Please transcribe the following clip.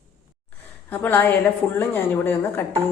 അപ്പോൾ ആ ഇല ഫുള്ള് ഞാനിവിടെ ഒന്ന് കട്ട്.